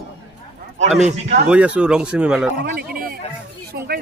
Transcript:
আমি গৈ আছো ৰংচিমি মেলাত।